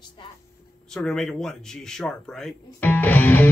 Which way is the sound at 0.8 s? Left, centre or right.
Centre.